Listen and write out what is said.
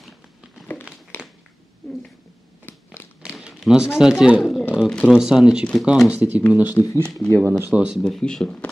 У нас, кстати, круассаны ЧПК, у нас, кстати, мы нашли фишки, Ева нашла у себя фишек.